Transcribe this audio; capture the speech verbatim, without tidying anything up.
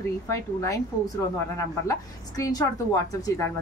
Three five two nine four zero എന്ന് പറഞ്ഞ നമ്പറിൽ സ്ക്രീൻഷോട്ട് എടുത്ത് വാട്സപ്പ് ചെയ്താൽ മതി.